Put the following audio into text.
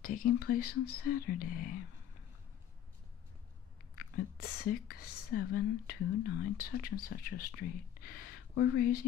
Taking place on Saturday at 6729 such and such a street. We're raising